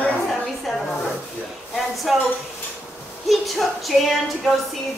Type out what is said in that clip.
177 of them. Yeah. And so he took Jan to go see